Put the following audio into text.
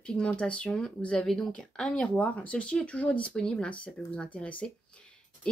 Pigmentation, vous avez donc un miroir. Celui-ci est toujours disponible, hein, si ça peut vous intéresser.